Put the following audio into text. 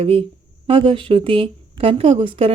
ರವಿ. ಆಗ ಶ್ರುತಿ ಕನಕಗೋಸ್ಕರ.